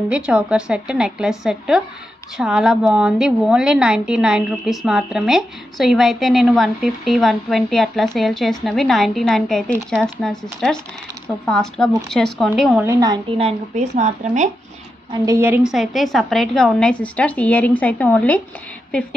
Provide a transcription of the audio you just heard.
ఉంది. Choker set, necklace set చాలా బాగుంది. ఓన్లీ 99 రూపీస్ మాత్రమే. సో ఇవైతే నేను 150, 120 అట్లా సేల్ చేసినవి 99కి అయితే ఇచ్చేస్తున్నాను సిస్టర్స్. సో ఫాస్ట్గా బుక్ చేసుకోండి. ఓన్లీ 99 రూపీస్ మాత్రమే. And ear rings అయితే సపరేట్గా ఉన్నాయి sisters. Ear rings అయితే ఓన్లీ 50.